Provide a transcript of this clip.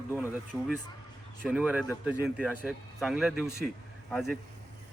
2024 शनिवार आहे, दत्त जयंती. अशा एक चांगल्या दिवशी आज एक.